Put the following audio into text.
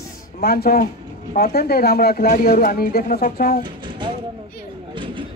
मान्छौँ। अत्यन्तै राम्रा खेलाडीहरू हामी देख्न सक्छौँ।